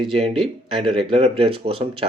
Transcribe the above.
చేయండి. And regular updates కోసం.